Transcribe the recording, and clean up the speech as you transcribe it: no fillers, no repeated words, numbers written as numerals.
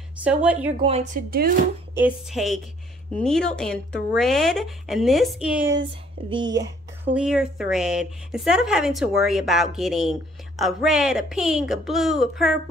So what you're going to do is take needle and thread, and this is the clear thread. Instead of having to worry about getting a red, a pink, a blue, a purple,